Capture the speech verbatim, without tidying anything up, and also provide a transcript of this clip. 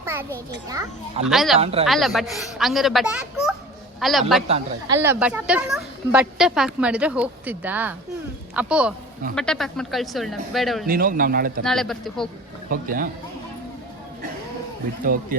ಅಲ್ಲ ಅಲ್ಲ ಬಟ್ ಹಂಗಾರೆ ಬಟ್ ಅಲ್ಲ ಬಟ್ ಅಲ್ಲ ಬಟ್ಟೆ ಬಟ್ಟೆ ಪ್ಯಾಕ್ ಮಾಡಿದ್ರೆ ಹೋಗ್ತಿದ್ದ ಅಪ್ಪೋ? ಬಟ್ಟೆ ಪ್ಯಾಕ್ ಮಾಡಿ ಕಳ್ಸೋಳ, ಬೇಡ. ನೀನು ಹೋಗಿ, ನಾವು ನಾಳೆ ತರ್ತೀವಿ. ನಾಳೆ ಬರ್ತೀವಿ, ಹೋಗ್. ಹೋಗ್ತೀಯಾ? ಬಿಟ್ಟು ಹೋಗ್ತೀಯಾ?